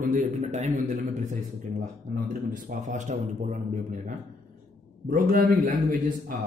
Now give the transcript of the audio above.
வந்து எப்படின்னா டைம் வந்து எல்லாமே ப்ரிசைஸ், ஓகேங்களா? நான் வந்துட்டு கொஞ்சம் ஃபாஸ்ட்டாக கொஞ்சம் போடலாம்னு முடிவு பண்ணியிருக்கேன். Programming languages.